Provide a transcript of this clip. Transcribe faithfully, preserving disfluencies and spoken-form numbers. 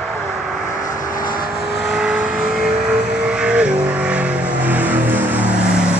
(no speech)